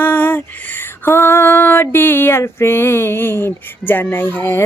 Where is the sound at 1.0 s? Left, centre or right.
Left.